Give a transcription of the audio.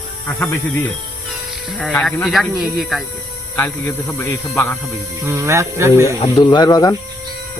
আর সব বেশি দিয়ে। হ্যাঁ, এক ট্রাক নিয়ে গিয়ে কালকে। কালকে গিয়ে সব এইসব বাগান সব বেশি দিয়ে। ওই আব্দুল ভাইয়ের বাগান।